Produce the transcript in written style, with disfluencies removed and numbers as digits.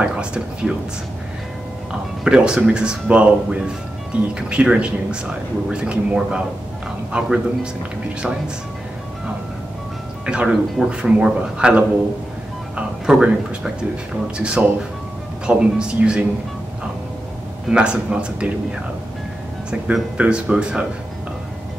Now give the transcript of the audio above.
Across different fields. But it also mixes well with the computer engineering side, where we're thinking more about algorithms and computer science, and how to work from more of a high-level programming perspective in order to solve problems using the massive amounts of data we have. It's like those both have